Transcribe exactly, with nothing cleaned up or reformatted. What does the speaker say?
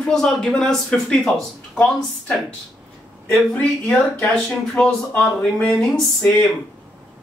Inflows are given as fifty thousand, constant. Every year cash inflows are remaining same.